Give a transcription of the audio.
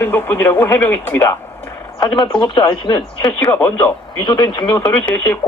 것뿐이라고 해명했습니다. 하지만 동업자 안 씨는 최 씨가 먼저 위조된 증명서를 제시했고.